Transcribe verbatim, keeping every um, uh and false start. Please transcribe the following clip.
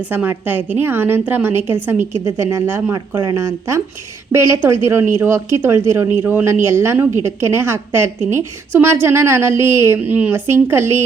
ಕೆಲಸ ಮಾಡ್ತಾ ಇದ್ದೀನಿ. ಆನಂತರ ಮನೆ ಕೆಲಸ ಮಿಕ್ಕಿದ್ದನ್ನೆಲ್ಲ ಮಾಡ್ಕೊಳ್ಳೋಣ ಅಂತ. ಬೇಳೆ ತೊಳೆದಿರೋ ನೀರು, ಅಕ್ಕಿ ತೊಳೆದಿರೋ ನೀರು ನಾನು ಎಲ್ಲನೂ ಗಿಡಕ್ಕೇ ಹಾಕ್ತಾ ಇರ್ತೀನಿ. ಸುಮಾರು ಜನ ನಾನಲ್ಲಿ ಸಿಂಕಲ್ಲಿ.